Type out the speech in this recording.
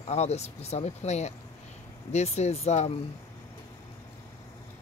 All this Swiss Army plant. This is